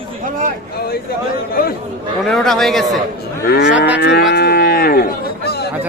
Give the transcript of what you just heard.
15টা হয়ে গেছে। সব বাছুর বাছুর। আচ্ছা।